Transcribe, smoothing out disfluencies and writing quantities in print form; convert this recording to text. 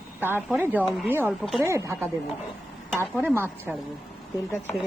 তারপরে জল দিয়ে অল্প করে ঢাকা দেবো, তারপরে মাছ ছাড়বো। তেলটা ছেড়ে।